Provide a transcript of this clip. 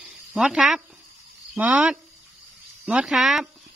มอสครับ มอส มอสครับ